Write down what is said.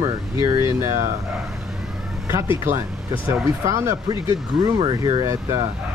Here in Caticlan, because we found a pretty good groomer here at